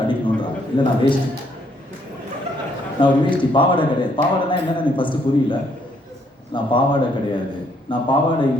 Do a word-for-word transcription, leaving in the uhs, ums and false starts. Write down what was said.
நடிக்கணுன்றாங்க. இல்லை, நான் வேஷ்டி, நான் ஒரு வேஷ்டி, பாவாடை கிடையாது. பாவாடைனா என்னன்னு எனக்கு ஃபஸ்ட்டு புரியல. நான் பாவாடை கிடையாது, நான் பாவாடை.